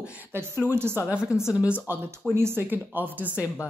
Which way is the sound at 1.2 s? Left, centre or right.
Left.